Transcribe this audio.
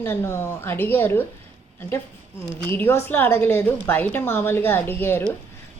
నన్ను అడిగారు, అంటే వీడియోస్లో అడగలేదు, బయట మామూలుగా అడిగారు.